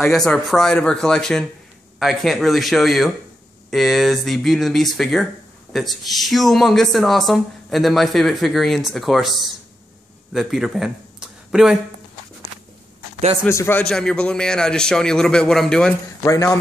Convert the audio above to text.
I guess our pride of our collection, I can't really show you, is the Beauty and the Beast figure. That's humongous and awesome. And then my favorite figurines, of course, the Peter Pan. But anyway, that's Mr. Fudge. I'm your balloon man. I just showing you a little bit what I'm doing. Right now I'm